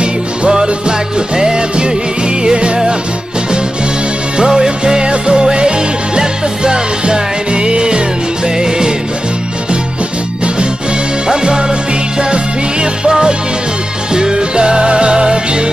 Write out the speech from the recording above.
What it's like to have you here. Throw your cares away, let the sun shine in, babe. I'm gonna be just here for you, to love you.